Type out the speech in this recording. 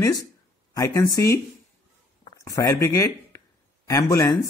Is I can see fire brigade, ambulance.